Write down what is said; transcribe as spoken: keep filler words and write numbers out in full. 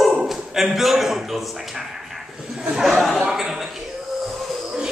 And Bill goes, Bill's like, ha ha ha. I'm walking, I'm like, ew.